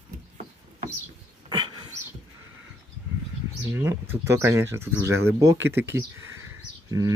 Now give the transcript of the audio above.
Ну, тут, то, звісно, тут вже глибокі такі.